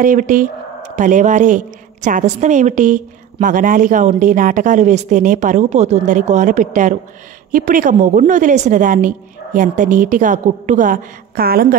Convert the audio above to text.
ఏమిటి? భలేవారే, చాదస్తమేమిటి? మగనాలిగా ఉండి నాటకాలు వేస్తేనే పరువు పోతుందని గోల పెట్టారు. ఇప్పుడిక మొగుణ్ణి వదిలేసిన దాన్ని ఎంత నీటిగా గుట్టుగా కాలం.